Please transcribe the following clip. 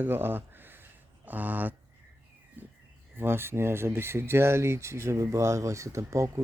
A właśnie, żeby się dzielić i żeby była właśnie ten pokój.